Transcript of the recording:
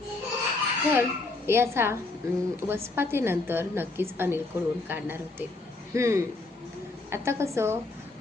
पण याचा वसपा ते नंतर नक्कीच अनिलकडून काढणार होते. आता कसं?